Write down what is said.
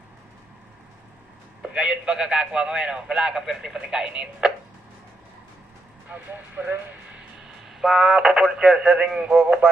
Gayon baga kakwa mo, ano? Wala ka perti pati kainit. Ako, parang mapupulcher sa ring ko.